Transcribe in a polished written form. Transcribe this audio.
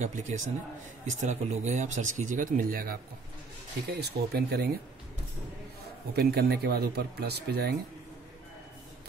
Application है, इस तरह का लोगो है, आप सर्च कीजिएगा तो मिल जाएगा आपको। ठीक है, इसको ओपन करेंगे। ओपन करने के बाद ऊपर प्लस पे जाएंगे।